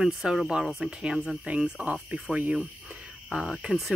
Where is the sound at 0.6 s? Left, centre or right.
Centre.